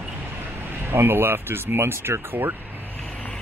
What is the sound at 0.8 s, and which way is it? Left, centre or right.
Speech, right.